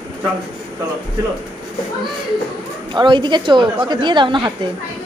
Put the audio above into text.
চল চলো চলো। আর ওইদিকে চোখ, ওকে দিয়ে দাও না হাতে।